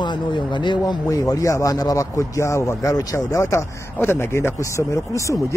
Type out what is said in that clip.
Omwana oyo nga newammwe wali abaana babakojjaabo ba girl child abatanagenda ku ssomero ku lusumu.